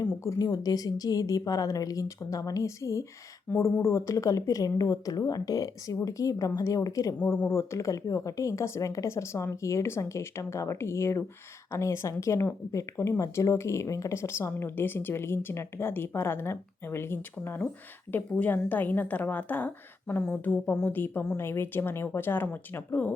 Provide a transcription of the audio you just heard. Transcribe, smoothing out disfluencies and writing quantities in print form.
ముగ్గురిని ఉద్దేశించి దీపారాధన వెలిగించుకుందామనేసి మూడు మూడు ఒత్తులు కలిపి 2 ఒత్తులు, అంటే శివుడికి బ్రహ్మదేవుడికి మూడు మూడు ఒత్తులు కలిపి ఒకటి, ఇంకా వెంకటేశ్వర స్వామికి 7 సంఖ్య ఇష్టం కాబట్టి 7 అనే సంఖ్యను పెట్టుకొని మధ్యలోకి వెంకటేశ్వర స్వామిని ఉద్దేశించి వెలిగించినట్టుగా దీపారాధన వెలిగించుకున్నాను. అంటే పూజ అంతా అయిన తర్వాత మనము ధూపము, దీపము, నైవేద్యం అనే ఉపచారం వచ్చినప్పుడు.